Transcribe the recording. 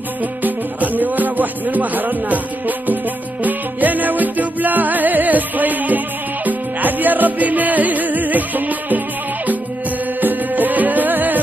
راني ورا واحد من وهرنا يا أنا ودو بلا صيني عاد يا ربي ما.